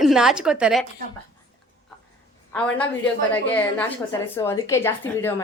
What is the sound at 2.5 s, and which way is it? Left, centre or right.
A woman's voice, centre.